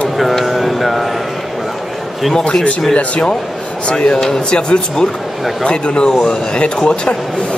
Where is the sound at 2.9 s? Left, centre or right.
Left.